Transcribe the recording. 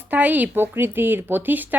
স্থায়ী প্রকৃতির প্রতিষ্ঠা।